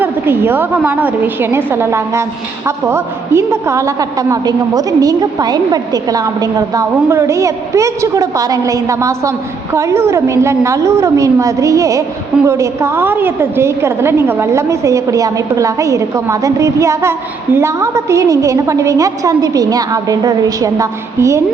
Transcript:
யோகமான ஒரு விஷயம்னே சொல்லலாங்க. அப்போது இந்த காலகட்டம் அப்படிங்கும்போது நீங்கள் பயன்படுத்திக்கலாம் அப்படிங்கிறது தான். உங்களுடைய பேச்சு கூட பாருங்களேன், இந்த மாதம் கல்லூர மீனில் நல்லூர மீன் மாதிரியே உங்களுடைய காரியத்தை ஜெயிக்கிறதுல நீங்கள் வல்லமை செய்யக்கூடிய அமைப்புகளாக இருக்கும். அதன் ரீதியாக லாபத்தையும் நீங்கள் என்ன பண்ணுவீங்க, சந்திப்பீங்க அப்படின்ற ஒரு விஷயந்தான். என்ன.